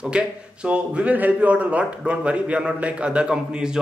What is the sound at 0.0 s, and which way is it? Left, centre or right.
A man's voice, right.